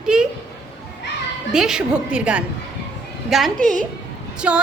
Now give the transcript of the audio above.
দেশভক্তির গান। গানটি।